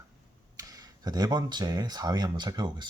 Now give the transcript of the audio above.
자, 네 번째 4위 한번 살펴보겠습니다.